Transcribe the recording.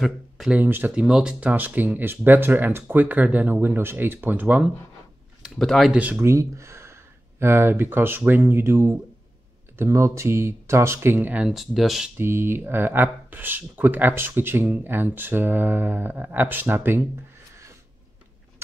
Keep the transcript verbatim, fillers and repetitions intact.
Claims that the multitasking is better and quicker than on Windows eight point one, but I disagree, uh, because when you do the multitasking and thus the, uh, apps, quick app switching and, uh, app snapping,